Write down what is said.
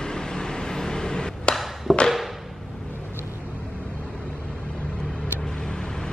(no speech)